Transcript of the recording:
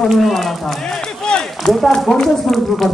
होने वाला था। बेटा कौन से स्कूल में?